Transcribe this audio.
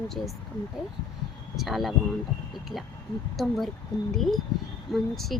చేసుకుంటే చాలా బాగుంటుంది. ఇట్లా మొత్తం వర్క్ ఉంది, మంచి.